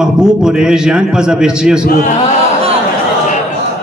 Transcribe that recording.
محبوبو رے ژان پزہ بہچی اسور۔